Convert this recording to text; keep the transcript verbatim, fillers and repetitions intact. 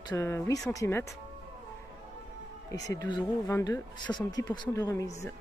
huit centimètres. Et c'est douze euros vingt-deux, soixante-dix pour cent de remise.